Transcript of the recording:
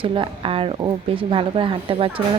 আর ও বেশি ভালো করে হাঁটতে পারছিল না।